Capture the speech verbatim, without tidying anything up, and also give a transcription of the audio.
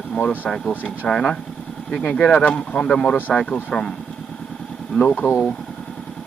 Motorcycles in China. You can get other Honda motorcycles from local.